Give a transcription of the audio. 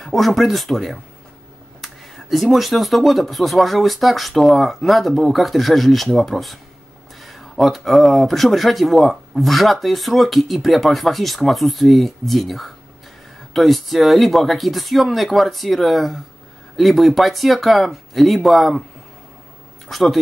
В общем, предыстория. Зимой 2014 года сложилось так, что надо было как-то решать жилищный вопрос. Вот, причем решать его в сжатые сроки и при фактическом отсутствии денег. То есть, либо какие-то съемные квартиры, либо ипотека, либо что-то.